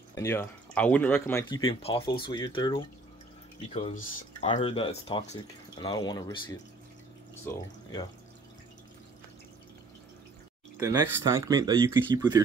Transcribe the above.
And yeah, I wouldn't recommend keeping pothos with your turtle because I heard that it's toxic and I don't want to risk it. So yeah. The next tankmate that you could keep with your